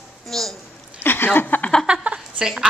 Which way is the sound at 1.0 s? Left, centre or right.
Left.